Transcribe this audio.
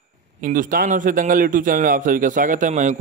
हिंदुस्तान और से दंगल YouTube channel में आप सभी का स्वागत है। मैं हूं।